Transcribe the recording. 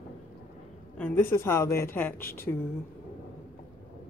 And this is how they attach to.